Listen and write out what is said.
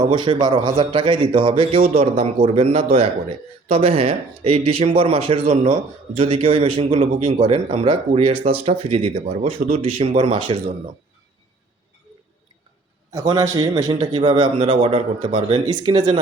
অবশ্যই 12,000 টাকাই দিতে হবে, কেউ দরদাম করবেন না দয়া করে। তবে হ্যাঁ, এই ডিসেম্বর মাসের জন্য যদি কেউ এই মেশিনগুলো বুকিং করেন, আমরা কুরিয়ার চার্জটা ফ্রি দিতে পারবো শুধু ডিসেম্বর মাসের জন্য। এখন আসি মেশিনটা কিভাবে আপনারা অর্ডার করতে পারবেন। স্ক্রিনে যে